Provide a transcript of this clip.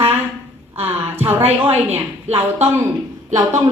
ชาวไร่อ้อยเนี่ยเราต้อง